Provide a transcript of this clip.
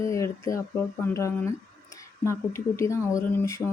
எடுத்து அப்லோட் பண்ணுறாங்கன்னு. நான் குட்டி குட்டி தான், ஒரு நிமிஷம்.